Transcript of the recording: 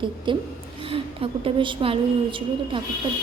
দেখতে। ঠাকুরটা বেশ ভালোই হয়েছিল। তো ঠাকুরটা।